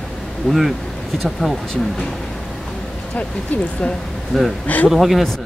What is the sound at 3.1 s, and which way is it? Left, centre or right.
Speech, left.